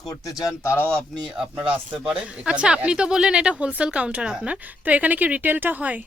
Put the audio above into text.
করতে চান তারাও আপনারা আসতে পারেন। আচ্ছা, আপনি তো বললেন এটা হোলসেল কাউন্টার আপনার, তো এখানে কি রিটেলটা হয়?